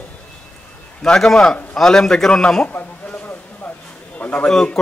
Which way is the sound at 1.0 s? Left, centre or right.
Centre.